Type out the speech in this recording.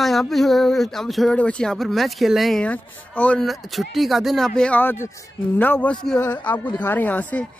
यहाँ पे छोटे छोटे बच्चे यहाँ पर मैच खेल रहे हैं आज, और छुट्टी का दिन यहाँ पे आज 9 बज आपको दिखा रहे हैं यहाँ से।